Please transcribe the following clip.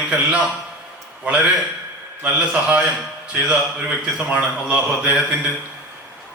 എല്ലാം വളരെ നല്ല സഹായം ചെയ്ത ഒരു വ്യക്തിത്വമാണ്. അള്ളാഹു അദ്ദേഹത്തിന്റെ.